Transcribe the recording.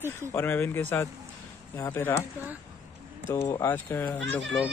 और मैं भी इनके साथ यहाँ पे रहा। तो आज का हम लोग ब्लॉग।